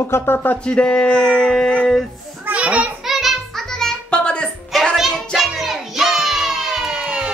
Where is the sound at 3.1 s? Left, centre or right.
Centre.